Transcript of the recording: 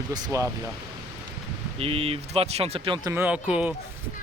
Jugosławia. I w 2005 roku.